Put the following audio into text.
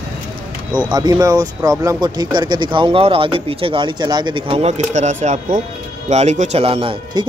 तो अभी मैं उस प्रॉब्लम को ठीक करके दिखाऊंगा और आगे पीछे गाड़ी चला के दिखाऊंगा किस तरह से आपको गाड़ी को चलाना है, ठीक है।